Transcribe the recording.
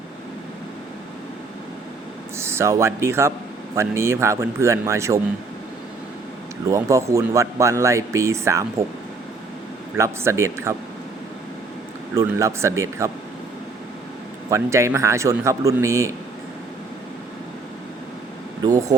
สวัสดีครับ วันนี้พาเพื่อนๆมาชม หลวงพ่อคูณวัดบ้านไร่ปี 36 รับเสด็จครับ รุ่นรับเสด็จครับ ขวัญใจมหาชนครับรุ่นนี้ ดูโค